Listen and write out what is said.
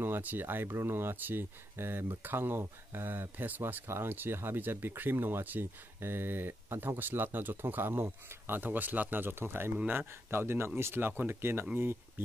Nongachi, eyebrow nongachi, mikkango face wash ka·arangchi, habi jabi cream nongachi, an·tangko silatna jotton ka·amo, an·tangko silatna jotton ka·emingna, da·ode nang·ni silako nike, nang·ni